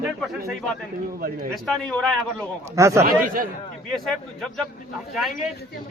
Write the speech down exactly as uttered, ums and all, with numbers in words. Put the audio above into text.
Hundred percent सही बात है, रिश्ता नहीं हो रहा है यहाँ पर लोगों का। हाँ sir. B S F जब जब हम जाएंगे।